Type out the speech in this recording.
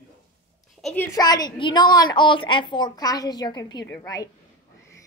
If you tried it, you know on Alt F4 crashes your computer, right?